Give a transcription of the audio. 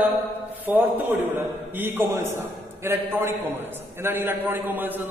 Fourth module E commerce ആണ്, electronic commerce. എന്താണ് electronic commerce?